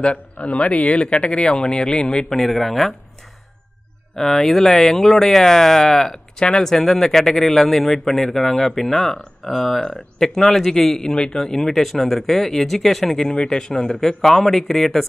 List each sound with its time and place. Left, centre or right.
0.0 s a man's voice: left
2.3 s speech: centre
4.1 s speech: centre